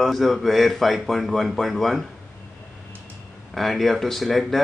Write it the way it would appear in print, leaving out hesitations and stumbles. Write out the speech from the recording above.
The Wear 5.1.1, and you have to select that.